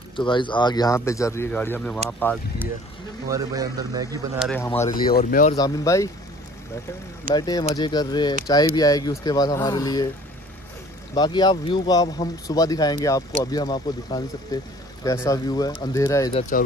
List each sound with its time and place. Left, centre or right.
0.1 s speech: centre
3.3 s a man's voice: centre
4.4 s speech: centre
5.1 s speech: left
5.6 s speech: centre
7.3 s speech: centre
11.1 s speech: centre
16.3 s speech: left